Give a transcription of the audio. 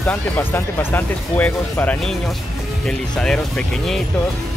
Bastantes, bastantes, bastantes juegos para niños, deslizaderos pequeñitos.